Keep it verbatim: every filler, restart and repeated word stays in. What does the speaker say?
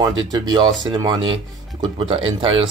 Want it to be all cinnamony, you could put an entire